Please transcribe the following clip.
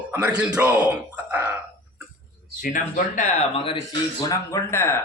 அமர்கின்றோம். சினம் கொண்ட மகரிஷி, குணம் கொண்ட.